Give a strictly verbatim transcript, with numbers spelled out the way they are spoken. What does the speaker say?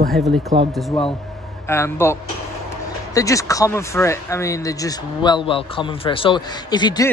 Heavily clogged as well. Um, but they're just common for it. I mean, they're just well, well common for it. So if you do